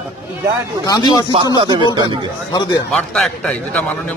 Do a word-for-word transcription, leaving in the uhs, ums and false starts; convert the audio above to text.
কান্দিবাসীর জন্য কি বলবেন? শারদীয়া বার্তা একটাই, যেটা মাননীয়।